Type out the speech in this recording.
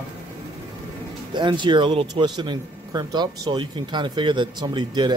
The ends here are a little twisted and crimped up, so you can kind of figure that somebody did